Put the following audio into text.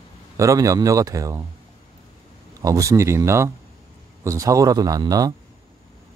여러분 염려가 돼요. 무슨 일이 있나? 무슨 사고라도 났나?